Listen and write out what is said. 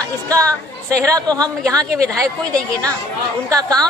इसका सेहरा तो हम यहाँ के विधायक को ही देंगे ना, उनका काम।